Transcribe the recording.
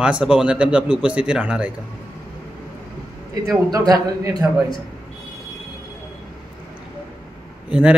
महासभा होणार, त्यामध्ये आपली उपस्थिती राहणार आहे का? ते उद्धव ठाकरेंनी ठरवायचं. येणाऱ्या.